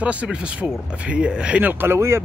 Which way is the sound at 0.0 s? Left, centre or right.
Centre.